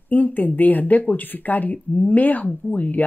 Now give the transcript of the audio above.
Entender, decodificar e mergulhar.